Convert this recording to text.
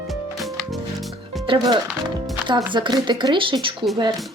Так, треба так закрити кришечку вверх.